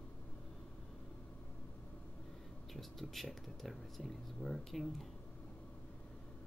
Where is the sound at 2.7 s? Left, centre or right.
Centre.